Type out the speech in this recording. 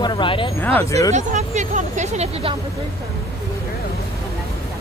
Want to ride it? Yeah, dude. It doesn't have to be a competition if you're down for threesome.